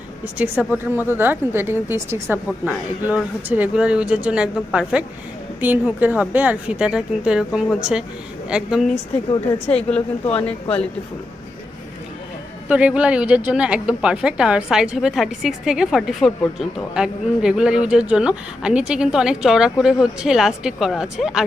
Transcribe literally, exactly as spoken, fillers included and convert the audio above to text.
Stick সাপোর্টের মতো দেওয়া, কিন্তু এটা কিন্তু স্টিক সাপোর্ট না। এগুলোর হচ্ছে রেগুলার ইউজের জন্য একদম পারফেক্ট। তিন হুকের হবে, আর ফিতাটা কিন্তু এরকম হচ্ছে একদম নিচ থেকে উঠেছে। এগুলো কিন্তু অনেক কোয়ালিটিফুল, তো রেগুলার ইউজের জন্য একদম পারফেক্ট। আর সাইজ হবে থার্টি সিক্স থেকে ফর্টি ফোর পর্যন্ত, একদম রেগুলার ইউজের জন্য। আর নিচে কিন্তু অনেক চওড়া করে হচ্ছে ইলাস্টিক করা আছে। আর।